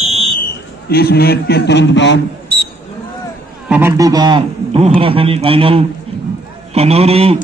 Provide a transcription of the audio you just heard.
इस मैच के तुरंत बाद कबड्डी का दूसरा सेमीफाइनल कनौरी।